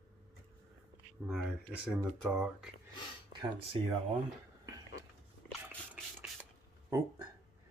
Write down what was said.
No, it's in the dark. Can't see that one. Oh.